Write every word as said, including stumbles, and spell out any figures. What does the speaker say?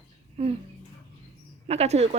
อืม มันก็ถือกว่า